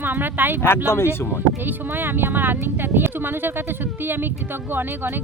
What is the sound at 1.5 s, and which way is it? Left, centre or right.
Speech, right.